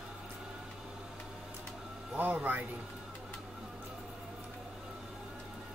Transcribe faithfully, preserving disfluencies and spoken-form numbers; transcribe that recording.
Wall riding.